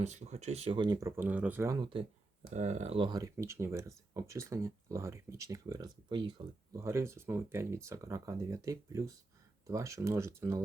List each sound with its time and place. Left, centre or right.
0.0 s speech: right; by 10.6 s centre